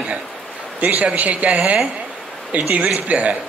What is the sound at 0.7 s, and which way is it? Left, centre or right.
Speech, right.